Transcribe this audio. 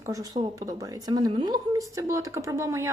Кажу, слово подобається. У мене минулого місяця була така проблема. Я